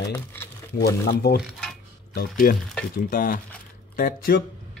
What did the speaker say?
Nguồn 5V. Đầu tiên thì chúng ta test trước.